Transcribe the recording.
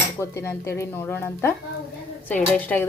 ಮಾಡ್ಕೋತೀನಿ ಅಂತೇಳಿ ನೋಡೋಣ ಅಂತ. ಸೊ ವಿಡಿಯೋ ಇಷ್ಟ ಆಗಿದೆ.